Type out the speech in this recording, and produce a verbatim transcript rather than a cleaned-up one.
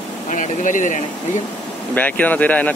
ആണ്, ഇത് വലിയ തിരയാണ്. ബാക്കിൽ തന്നെ തിര അതിനെ.